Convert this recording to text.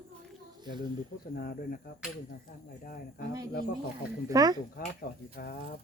อย่าลืมดูโฆษณาด้วยนะครับ เพื่อเป็นการสร้างรายได้นะครับ แล้วก็ขอขอบคุณเป็นอย่างสูงครับ สวัสดีครับ